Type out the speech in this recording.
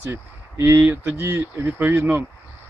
І тоді, відповідно,